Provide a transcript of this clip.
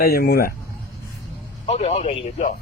ရင်မှူးလား။ ဟုတ်တယ်ဟုတ်တယ်ညီလေးပြော။